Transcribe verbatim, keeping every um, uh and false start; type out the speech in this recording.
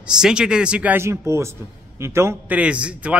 cento e oitenta e cinco reais de imposto. Então,